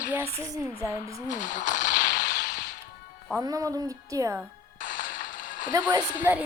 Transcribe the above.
Diyen sizsiniz yani, biz miydik? Anlamadım gitti ya. Bir de bu eskiler.